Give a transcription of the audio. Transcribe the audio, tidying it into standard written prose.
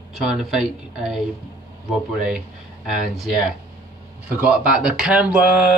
Trying to fake a robbery, and yeah, forgot about the camera.